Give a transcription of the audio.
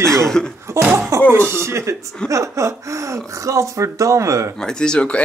Joh. Oh shit. Gadverdamme. Maar het is ook